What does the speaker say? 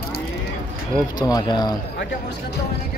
Bo'pti ekan. Aka, boshqatdan.